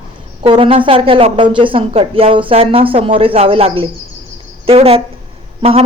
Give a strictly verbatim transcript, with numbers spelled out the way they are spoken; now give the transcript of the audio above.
कोरोनासारख्या लॉकडाऊनचे संकट या व्यवसायांना सामोरे जावे लागले. तेवढ्यात.